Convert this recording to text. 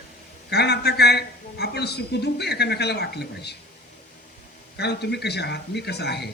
कारण आता काय, आपण सुखदुःख एकामेकाला वाटलं पाहिजे. कारण तुम्ही कसे आहात, मी कसा आहे.